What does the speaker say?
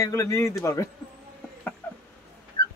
এগুলো নিয়ে নিতে পারবেন।